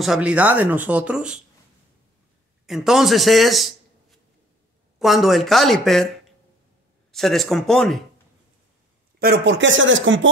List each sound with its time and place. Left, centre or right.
0.0 s speech: centre
2.6 s a man's voice: centre
9.2 s speech: right